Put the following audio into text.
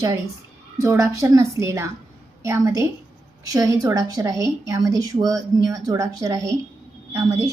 40. जोडाक्षर नसलेला. यामध्ये क्ष हे जोडाक्षर आहे, यामध्ये श्व ज्ञ जोडाक्षर आहे, यामध्ये.